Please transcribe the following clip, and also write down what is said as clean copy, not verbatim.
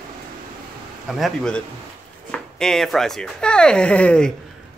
I'm happy with it. And Fry's here. Hey!